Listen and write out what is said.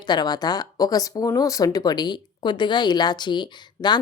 తర్వాత ఒక స్పూను సొంటి పొడి, కొద్దిగా ఇలాచి, దాని.